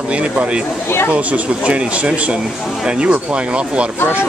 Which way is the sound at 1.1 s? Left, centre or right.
Right.